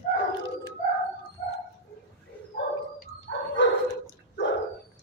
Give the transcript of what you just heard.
(no speech)